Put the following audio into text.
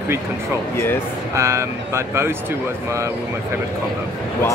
Greed Control. Yes. But those two were my favorite combo. Wow.